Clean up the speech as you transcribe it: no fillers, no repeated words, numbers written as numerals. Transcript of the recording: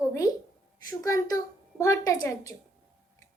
কবি সুকান্ত ভট্টাচার্য।